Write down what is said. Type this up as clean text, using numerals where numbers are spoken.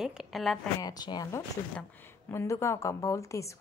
Cake ఎలా తయారు చేయాలో చూద్దాం. ముందుగా ఒక బౌల్ తీసుకు.